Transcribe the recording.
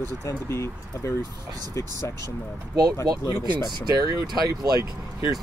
Does it tend to be a very specific section of? Well, you can spectrum? Stereotype, like, here's